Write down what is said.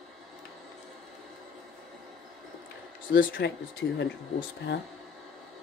So this tractor is 200 horsepower.